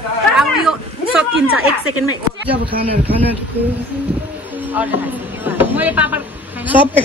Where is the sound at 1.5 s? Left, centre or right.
Right.